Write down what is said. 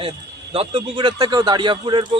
দত্তপুকুরের থেকেও দাঁড়িয়াপুরের।